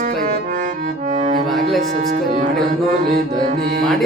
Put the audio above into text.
Subscribe ನೀವಾಗಲೇ subscribe ಮಾಡಿ. ನೊಲಿದ. ಮಾಡಿ.